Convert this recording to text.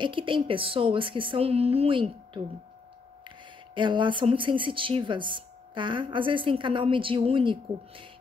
É que tem pessoas que são muito, elas são muito sensitivas, tá? Às vezes tem canal mediúnico.